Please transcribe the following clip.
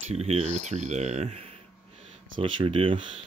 2 here, 3 there. So what should we do?